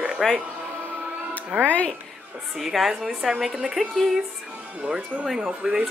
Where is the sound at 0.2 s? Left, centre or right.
Centre.